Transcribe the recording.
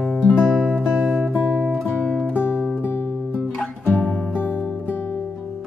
(no speech)